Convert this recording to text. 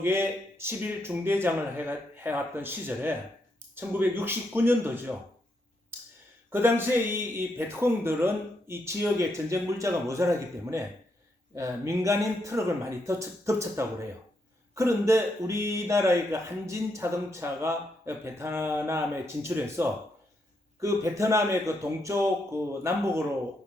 11중대장을 해왔던 시절에 1969년도죠. 그 당시에 이 베트콩들은 이 지역의 전쟁 물자가 모자라기 때문에 민간인 트럭을 많이 덮쳤다고 그래요. 그런데 우리나라의 그 한진 자동차가 베트남에 진출해서 그 베트남의 그 동쪽 그 남북으로